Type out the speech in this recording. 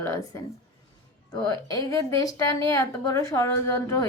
আছেন। তো এই যে দেশটা নিয়ে এত বড় ষড়যন্ত্র।